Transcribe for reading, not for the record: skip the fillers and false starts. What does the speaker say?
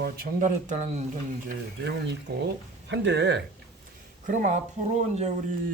전달했다는 좀 이제 내용이 있고 한데, 그럼 앞으로 이제 우리.